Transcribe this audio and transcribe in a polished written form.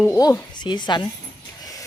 โอ้สีสัน